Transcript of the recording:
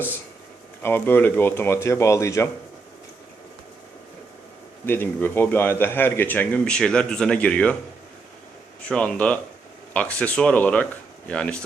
Ama böyle bir otomatiğe bağlayacağım. Dediğim gibi hobihanede her geçen gün bir şeyler düzene giriyor. Şu anda aksesuar olarak yani işte.